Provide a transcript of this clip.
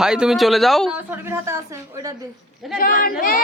ভাই তুমি চলে যাও। সরবির হাতে আছে, ওইটা দে।